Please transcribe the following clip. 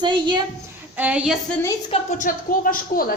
Це є Ясеницька початкова школа.